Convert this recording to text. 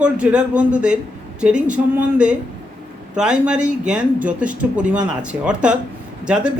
Tedder বন্ধুদের trading সম্বন্ধে primary জ্ঞান যথেষ্ট পরিমাণ আছে, অর্থাৎ যাদের।